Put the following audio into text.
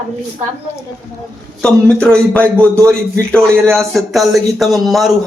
તો મિત્રો, એ ભાઈ દોરી વીટોળી રહ્યા છે ત્યાં લગી તમે મારું.